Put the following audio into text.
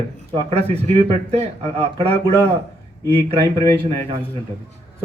So అక్కడ CCTV పెడితే అక్కడ కూడా ఈ క్రైమ్ ప్రివెన్షన్ అయ్యే ఛాన్సెస్ ఉంటుంది.